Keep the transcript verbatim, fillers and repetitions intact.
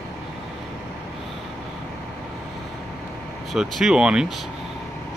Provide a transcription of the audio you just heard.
So two awnings.